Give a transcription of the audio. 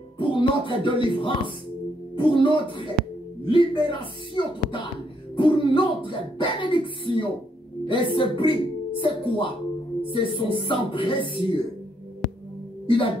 Pour notre délivrance, pour notre libération totale, pour notre bénédiction. Et ce prix, c'est quoi? C'est son sang précieux. Il a